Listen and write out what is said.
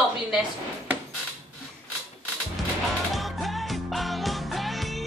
Γομπλινέσκου.